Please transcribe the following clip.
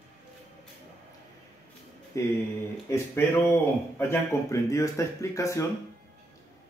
Espero hayan comprendido esta explicación.